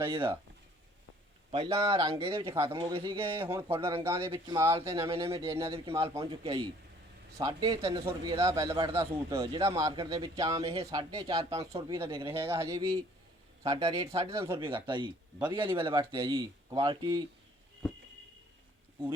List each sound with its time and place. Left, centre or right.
0.0 s speech: centre
1.5 s a man's voice: centre
3.4 s speech: centre
3.7 s a man's voice: right
4.0 s speech: centre
4.9 s a man's voice: right
5.5 s a man's voice: centre
10.6 s a man's voice: right